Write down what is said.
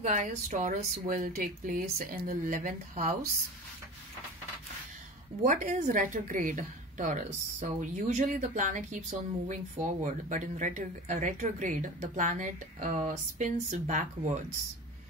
Guys, Taurus will take place in the 11th house. What is retrograde, Taurus? So usually the planet keeps on moving forward, but in retrograde, the planet spins backwards.